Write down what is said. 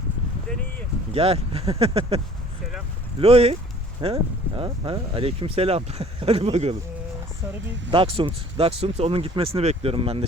Iyi. Gel. Selam. Louis. Ha? Ha? Ha? Aleyküm selam. Hadi bakalım. Sarı bir Dachshund. Dachshund, onun gitmesini bekliyorum ben de.